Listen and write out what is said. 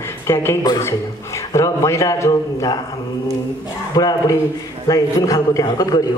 त्यहाँ केही बढी छैन। र महिला जो बुढाबुढीलाई जुन खालको त्यहाँ हरकत गरियो।